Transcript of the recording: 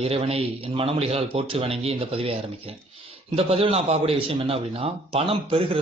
இறைவனை என் மனமொழிகளால் போற்றி வணங்கி இந்த பதிவை ஆரம்பிக்கிறேன். இந்த பதிவில் நான் பார்க்கக்கூடிய விஷயம் என்ன அப்படின்னா, பணம் பெருகிறது.